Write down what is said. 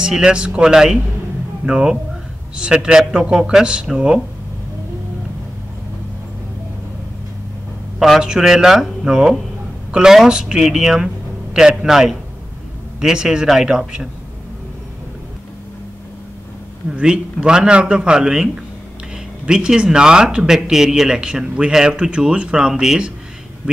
Bacillus coli, no. Streptococcus, no. Pasteurella, no. Clostridium tetani. This is right option. Which one of the following which is not bacterial action? We have to choose from these.